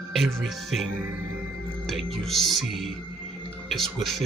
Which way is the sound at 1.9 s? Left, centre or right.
Centre.